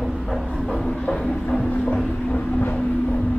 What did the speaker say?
(no speech)